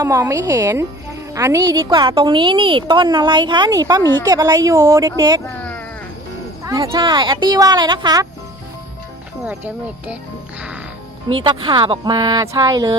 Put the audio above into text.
มองไม่เห็นอันนี้ดีกว่าตรงนี้นี่ต้นอะไรคะนี่ป้าหมีเก็บอะไรอยู่เด็กๆใช่แอตตี้ว่าอะไรนะครับ เผื่อจะมีแต่ขา มีตะขาบออกมาใช่เลย